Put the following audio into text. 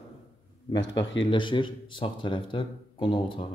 Mətbəx yerləşir, sağ tərəfdə qonaq otağı.